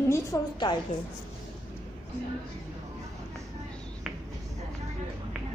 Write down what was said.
Niet van het kijken.